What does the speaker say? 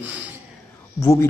वो भी।